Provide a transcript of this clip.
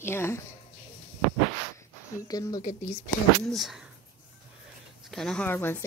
Yeah. You can look at these pins. It's kind of hard when